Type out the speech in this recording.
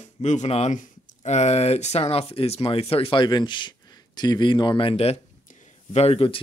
Moving on. Starting off is my 35-inch TV, Nordmende. Very good